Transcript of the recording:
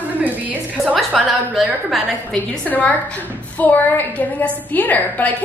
The movies. So much fun. I would really recommend. I thank you to Cinemark for giving us the theater. But I can't.